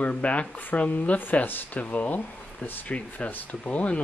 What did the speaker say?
We're back from the festival, the street festival in